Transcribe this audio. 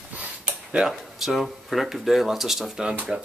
Yeah, so productive day, lots of stuff done. Got